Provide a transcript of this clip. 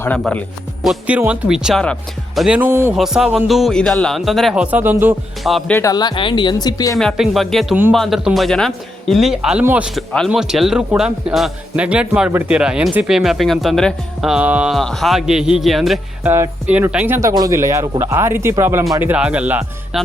ಹಣ ಬರಲಿ. ಗೊತ್ತಿರುವಂಥ ವಿಚಾರ, ಅದೇನು ಹೊಸ ಒಂದು ಇದಲ್ಲ, ಅಂತಂದರೆ ಹೊಸದೊಂದು ಅಪ್ಡೇಟ್ ಅಲ್ಲ. And NCPA mapping ಬಗ್ಗೆ ತುಂಬ ಅಂದರೆ ತುಂಬ ಜನ ಇಲ್ಲಿ ಆಲ್ಮೋಸ್ಟ್ ಎಲ್ಲರೂ ಕೂಡ ನೆಗ್ಲೆಕ್ಟ್ ಮಾಡಿಬಿಡ್ತೀರಾ. NCPA mapping ಅಂತಂದರೆ ಹಾಗೆ ಹೀಗೆ ಅಂದರೆ ಏನು ಟೆನ್ಷನ್ ತಗೊಳ್ಳೋದಿಲ್ಲ ಯಾರು ಕೂಡ. ಆ ರೀತಿ ಪ್ರಾಬ್ಲಮ್ ಮಾಡಿದರೆ ಆಗಲ್ಲ. ನಾನು.